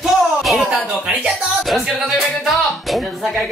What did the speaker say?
黄色担当カニちゃんと、クラスケル担当ゆめくんと、酒井。